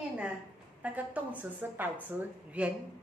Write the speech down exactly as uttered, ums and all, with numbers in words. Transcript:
呢，那个动词是保持原。